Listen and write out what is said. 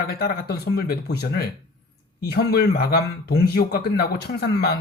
따라갔던 선물 매도 포지션을 이 현물 마감 동시호가 끝나고 청산